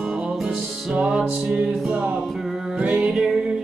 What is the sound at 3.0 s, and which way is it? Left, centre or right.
Music, centre.